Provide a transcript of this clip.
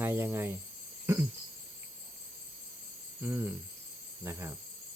ไงยังไง นะครับ